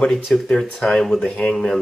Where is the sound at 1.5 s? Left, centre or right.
Centre.